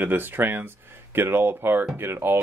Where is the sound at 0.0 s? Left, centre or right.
Right.